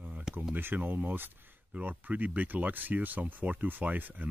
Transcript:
condition almost. There are pretty big lugs here, some 4 to 5